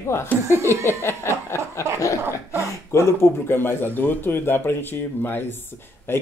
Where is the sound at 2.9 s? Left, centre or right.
Left.